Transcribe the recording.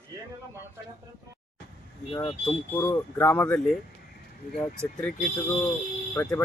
ಈಗ ತುಮಕೂರು ಗ್ರಾಮದಲ್ಲಿ ಈಗ ಛತ್ರಿ ಕಿಟ್ಟದು ಪ್ರತಿಭಟನೆ.